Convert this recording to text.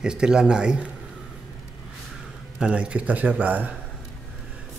Esta es la nai que está cerrada.